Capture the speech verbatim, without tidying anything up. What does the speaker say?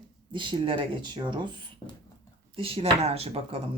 Dişillere geçiyoruz. Dişil enerji bakalım.